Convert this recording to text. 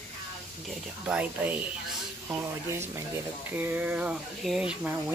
The babies. Oh, there's my little girl. Here's my.